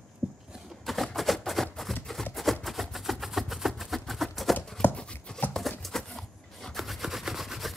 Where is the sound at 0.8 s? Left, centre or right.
Centre.